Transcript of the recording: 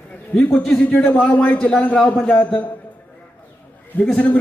ഈ കൊച്ചി സിറ്റിയുടെ ഭാഗമായി ചെല്ലാനം ഗ്രാമപഞ്ചായത്ത് വികസനം.